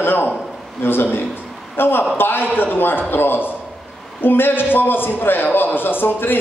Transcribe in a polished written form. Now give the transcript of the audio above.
Não, meus amigos. É uma baita de uma artrose. O médico falou assim para ela: olha, já são 3